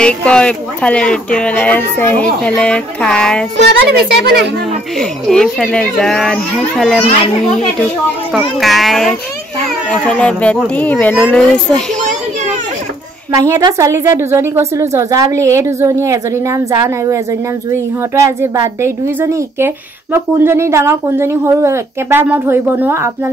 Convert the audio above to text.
ইফালে ৰুটি বনাই আছে, সেইফালে খাই আছে, এইফালে জান, সেইফালে মামী, এইটো ককাই, এইফালে বেটি বেলুন লৈ আহিছে। মাহী এটা ছোৱালী যে দুজনী কৈছিলো যজা বুলি, এই দুজনীয়ে, এজনীৰ নাম জান আৰু এজনীৰ নাম জুই। ইহঁতৰ আজি বাৰ্থডে। দুইজনী একে। মই কোনজনী ডাঙৰ কোনজনী সৰু একেবাৰে মই ধৰিব নোৱাৰো। আপোনালোকে।